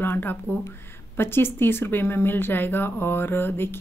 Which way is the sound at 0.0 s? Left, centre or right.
Left.